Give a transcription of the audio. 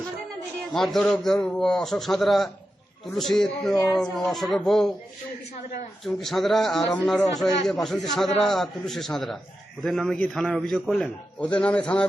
মারধর অশোক সাঁতরা, তুলসী অশোকের বউ চুমকি সাঁতরা, আর আপনার বাসন্তী সাঁতরা আর তুলসী সাঁতরা। ওদের নামে কি থানায় অভিযোগ করলেন? ওদের নামে থানায়।